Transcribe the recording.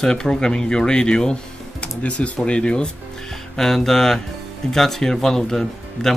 Programming your radio. This is for radios, and I got here one of the demo.